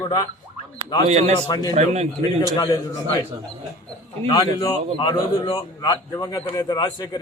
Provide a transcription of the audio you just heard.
కూడా రాష్ట్రంలో 12 మెడికల్ కాలేజీలు ఉన్నాయి. దానిలో ఆ రోజుల్లో దివంగత నేత రాజశేఖర్.